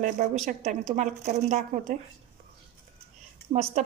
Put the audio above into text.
बघू शकता, मी तुम्हाला करून दाखवते. मस्त.